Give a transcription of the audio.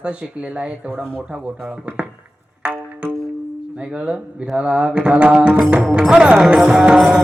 शिकलेला आहे तेवढा मोठा घोटाळा करतो. नाही कळलं? विठाला विठाला.